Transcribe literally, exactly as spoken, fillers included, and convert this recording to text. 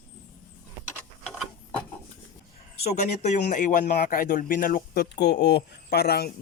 So ganito yung naiwan mga ka-idol, binaluktot ko o parang